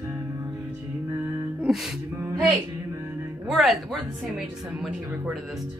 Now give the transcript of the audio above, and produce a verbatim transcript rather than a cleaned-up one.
Hey, we're at we're the same age as him when he recorded this.